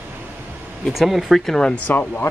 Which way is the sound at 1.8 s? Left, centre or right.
Left.